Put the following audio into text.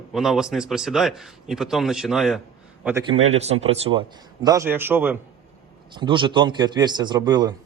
Вона у вас вниз просідає і потім починає отаким еліпсом працювати. Навіть якщо ви дуже тонке отверстие зробили.